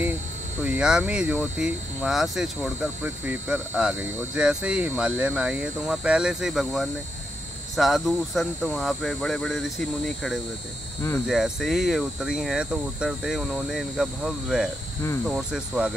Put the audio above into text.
तो यामी जो थी वहाँ से छोड़कर पृथ्वी पर आ गई। और जैसे ही हिमालय में आई है तो वहाँ पहले से ही भगवान ने साधु संत वहाँ पे बड़े बड़े ऋषि मुनि खड़े हुए थे। तो जैसे ही ये उतरी हैं तो उतरते उन्होंने इनका भव्य तौर से स्वागत।